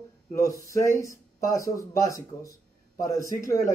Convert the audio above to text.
Los 6 pasos básicos para el ciclo de la